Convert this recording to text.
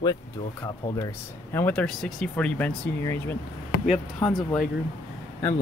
with dual cup holders. And with our 60-40 bench seating arrangement, we have tons of legroom and